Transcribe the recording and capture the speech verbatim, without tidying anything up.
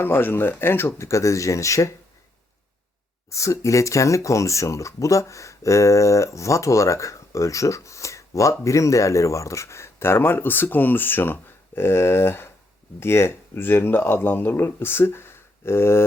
Macunda en çok dikkat edeceğiniz şey ısı iletkenlik kondisyonudur. Bu da e, watt olarak ölçülür. Watt birim değerleri vardır. Termal ısı kondisyonu e, diye üzerinde adlandırılır. Isı e,